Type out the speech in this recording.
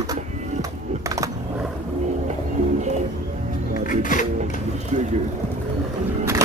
Sige.